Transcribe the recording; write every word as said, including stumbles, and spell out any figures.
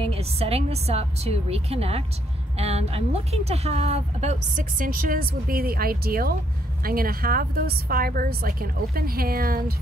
Is setting this up to reconnect, and I'm looking to have about six inches would be the ideal. I'm gonna have those fibers like an open hand.